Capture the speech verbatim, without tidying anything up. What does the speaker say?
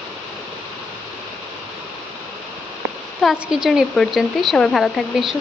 তো আজকের জন্য এ পর্যন্তই। সবাই ভালো থাকবেন, সুস্থ।